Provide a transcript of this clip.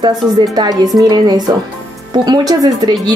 Hasta sus detalles, miren eso. Muchas estrellitas.